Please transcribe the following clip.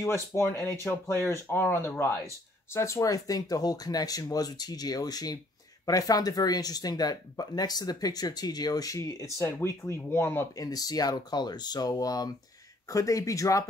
U.S.-born NHL players are on the rise. So that's where I think the whole connection was with TJ Oshie. But I found it very interesting that next to the picture of TJ Oshie, it said weekly warm-up in the Seattle colors. So could they be dropping?